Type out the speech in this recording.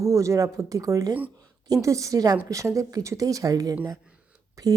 ওজর আপত্তি করিলেন, কিন্তু শ্রীরামকৃষ্ণদেব কিছুতেই ছাড়িলেন না।